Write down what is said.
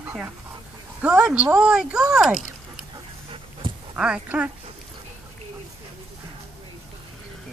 Here. Good boy, good. All right, come on.